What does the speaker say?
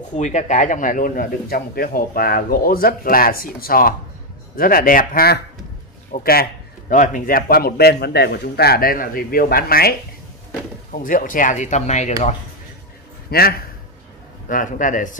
Khui các cái trong này luôn, là đựng trong một cái hộp gỗ rất là xịn sò, rất là đẹp ha. Ok, rồi mình dẹp qua một bên. Vấn đề của chúng ta ở đây là review bán máy, không rượu chè gì tầm này được rồi nhá. Rồi chúng ta để.